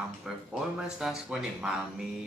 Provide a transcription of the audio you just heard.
Ang performance task po ni Mami.